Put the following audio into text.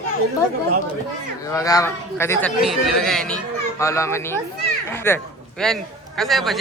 हे बघा, कधी चटणी घेतली बघा यांनी, पावलामनी. वेन कसं आहे भजे?